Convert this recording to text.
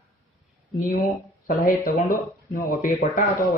ನೀವು ಸಲಹೆ ತಗೊಂಡು ನೀವು ಒಪ್ಪಿಗೆ ಕೊಟ್ಟ ಅಥವಾ.